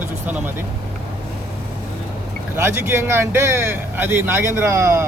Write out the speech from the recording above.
చూస్తున్నాం. అది రాజకీయంగా అంటే అది నాగేంద్ర.